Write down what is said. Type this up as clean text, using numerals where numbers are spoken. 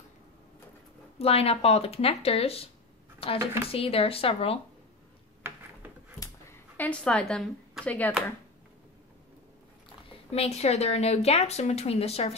Line up all the connectors. As you can see, there are several. And slide them together. Make sure there are no gaps in between the surface.